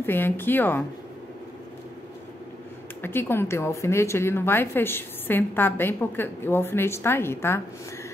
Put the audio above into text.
Vem aqui, ó. Aqui, como tem o alfinete, ele não vai sentar bem porque o alfinete tá aí, tá?